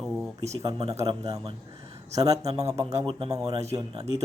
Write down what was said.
O physical man na karamdaman. Sa lahat ng mga panggamot ng mga orasyon. Dito.